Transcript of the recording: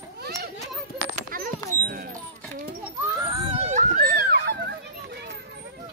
হ্যাঁ।